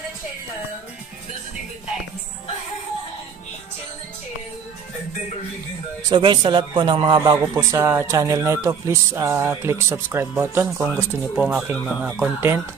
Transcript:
Na chill lang. Those are the good times. Chill na chill. So guys, sa lahat po ng mga bago po sa channel na ito, please click subscribe button kung gusto niyo po ang aking mga content.